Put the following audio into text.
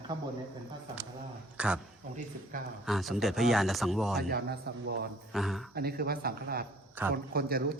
ข้างบนเนี่ยเป็นพระสังฆราช ครับ องค์ที่19 สมเด็จพระญาณสังวร พระญาณสังวร อ่าฮะ อันนี้คือพระสังฆราช ครับ คนจะรู้